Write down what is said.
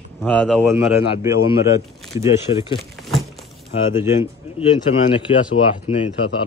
هذا أول مرة نعبي، أول مرة تدي الشركة. هذا جين 8 أكياس، 1 2 3.